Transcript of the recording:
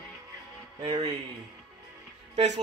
Mary. Basically.